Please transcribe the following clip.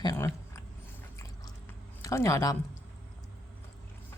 แข็งเลย ข้าวเหนียวดำ